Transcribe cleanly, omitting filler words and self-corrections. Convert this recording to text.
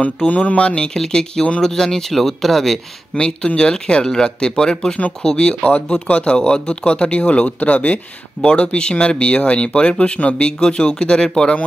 টুনুর মা নিখিলকে কি অনুরোধ জানিয়েছিল? উত্তর হবে মৃত্যুঞ্জয়ের খেয়াল রাখতে। পরের প্রশ্ন, খুবই অদ্ভুত কথা, অদ্ভুত কথাটি হলো? উত্তর হবে বড় পিসিমার বিয়ে হয়নি। পরের প্রশ্ন, বিজ্ঞ চৌকিদারের পরামর্শ।